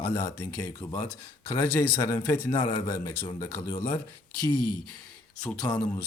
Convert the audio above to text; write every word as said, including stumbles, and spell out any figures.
Alaaddin Keykubat Karacahisar'ın fethine arar vermek zorunda kalıyorlar ki Sultanımız.